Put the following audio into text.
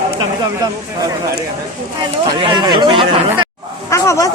จำจำจำ ถ่ายรูป อ่ะขอเบอร์